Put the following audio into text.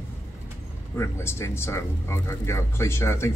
We're in West End, so I can go a cliche. I think.